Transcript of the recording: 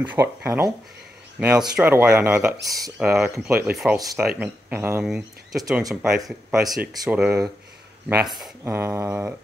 Watt panel. Now straight away I know that's a completely false statement. Just doing some basic sort of math.